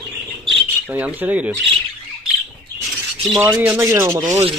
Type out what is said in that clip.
Sen yanlış yere geliyorsun. Şu mavinin yanına giren olmadı, ona.